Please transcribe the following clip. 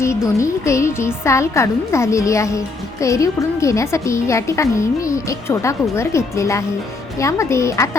दोन्ही कैरीची साल काढून झालेली आहे. कैरी उकडून घेण्यासाठी या ठिकाणी मी एक छोटा कुकर घेतलेला आहे. यामध्ये आता.